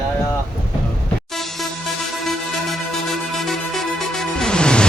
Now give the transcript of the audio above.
Ya, ya.